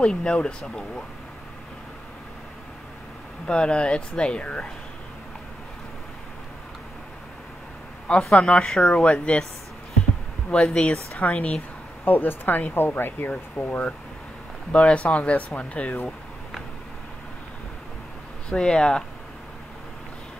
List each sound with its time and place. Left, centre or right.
0.0 s speech: centre
3.4 s speech: centre
8.4 s speech: left
10.5 s speech: centre
10.8 s speech: left
12.0 s speech: left
14.7 s speech: left
18.5 s speech: centre